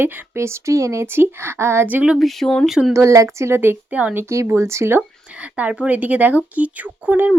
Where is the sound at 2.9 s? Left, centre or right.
Right.